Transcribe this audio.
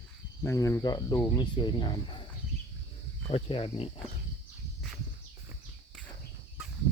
ไม่งั้นก็ดูไม่สวยงาม ก็แค่นี้